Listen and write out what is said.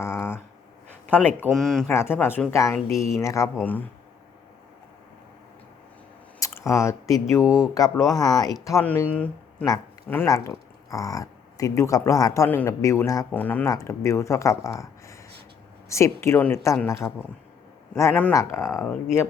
ท่อนเหล็กกลมขนาดเส้นผ่าศูนย์กลาง D นะครับผม ติดอยู่กับโลหะอีกท่อนหนึ่งหนักน้ำหนัก ติดอยู่กับโลหะท่อนหนึ่ง W นะครับผมน้ำหนัก W เท่ากับ10 กิโลนิวตันนะครับผม และน้ำหนักเรียบ